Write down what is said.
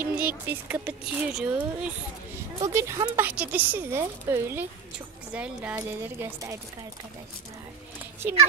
Şimdi biz kapatıyoruz. Bugün ham bahçede size böyle çok güzel laleleri gösterdik arkadaşlar. Şimdi.